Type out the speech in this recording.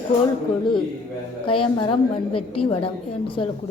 கோல் கொழு, கயமரம், மண்வெட்டி, வடம் என்று சொல்லக்கூடிய.